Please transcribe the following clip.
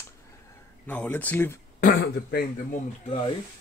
Now let's leave the paint a moment to dry.